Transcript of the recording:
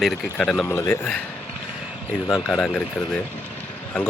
இருக்குது கடை நம்மளது. இதுதான் கடை அங்கே இருக்கிறது. அங்கே.